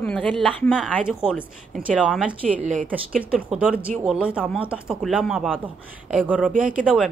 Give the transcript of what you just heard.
من غير لحمه عادي خالص. انت لو عملتي تشكيله الخضار دي والله طعمها تحفة كلها مع بعضها. جربيها كده.